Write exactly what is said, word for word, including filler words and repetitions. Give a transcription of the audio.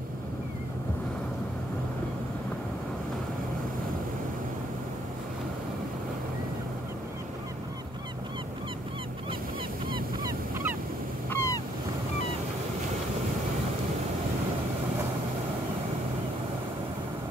(no speech)